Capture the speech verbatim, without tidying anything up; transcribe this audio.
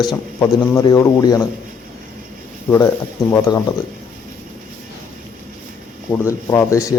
ഏകദേശം പതിനൊന്നരയോടുകൂടിയാണ് ഇവിടെ അഗ്നിബാധ കണ്ടത്. കൂടുതൽ പ്രാദേശിക.